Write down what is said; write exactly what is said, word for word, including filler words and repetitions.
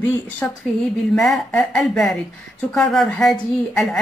بشطفه بالماء البارد. تكرر هذه.